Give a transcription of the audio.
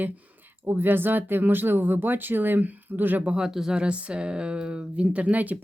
Обв'язати, можливо, ви бачили, дуже багато зараз в інтернеті.